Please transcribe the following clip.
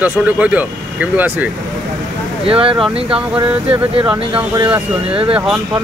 ଦର୍ଶକ ଟିକେ କହିଦିଅ କେମିତି ଆସିବେ। ଯିଏ ଭାଇ ରନିଂ କାମ କରିବାର ଅଛି, ଏବେ କିଏ ରନିଂ କାମ କରିବାକୁ ଆସିବନି। ଏବେ ହର୍ନ ଫର୍ନ।